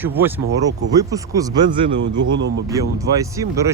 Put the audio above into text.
2008 року випуску з бензиновим двигуном об'ємом 2,7. До речі,